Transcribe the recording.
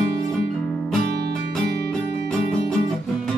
(no speech)